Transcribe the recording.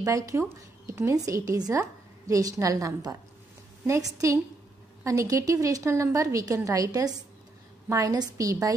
By q, it means it is a rational number. Next thing, a negative rational number we can write as minus p by.